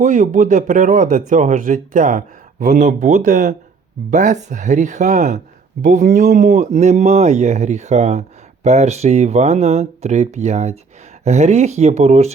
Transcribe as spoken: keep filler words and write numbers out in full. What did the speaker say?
Якою буде природа цього життя? Воно буде без гріха, бо в ньому немає гріха. перше Івана три п'ять. Гріх є порушення.